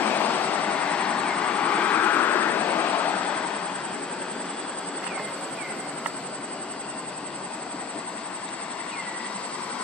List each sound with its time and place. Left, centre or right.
0.0 s vehicle: left
0.7 s vehicle: left